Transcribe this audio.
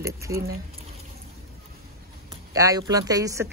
Aqui, né? Aí eu plantei isso aqui.